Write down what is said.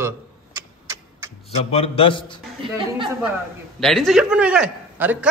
जबरदस्त. डॅडींचं गिफ्ट पण वेगळं आहे. अरे.